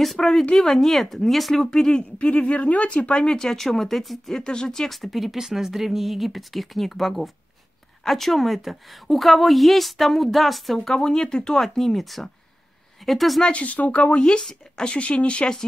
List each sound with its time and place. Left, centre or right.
0.0 s speech: centre
2.1 s speech: left
3.3 s speech: centre
4.4 s speech: centre
4.8 s a woman's voice: centre
11.6 s a woman's voice: centre
13.4 s speech: left